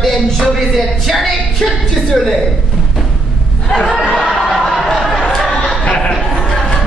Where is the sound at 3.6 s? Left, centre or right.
Centre.